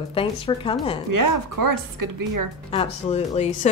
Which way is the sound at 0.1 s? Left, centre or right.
Centre.